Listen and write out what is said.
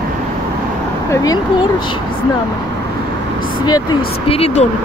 А він поруч з нами. Святий Спірідон.